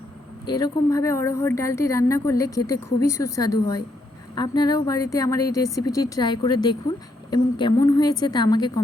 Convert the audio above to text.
এরকমভাবে অড়হর ডালটি রান্না করলে খেতে খুবই সুস্বাদু হয়। আপনারাও বাড়িতে আমার এই রেসিপিটি ট্রাই করে দেখুন এবং কেমন হয়েছে তা আমাকে।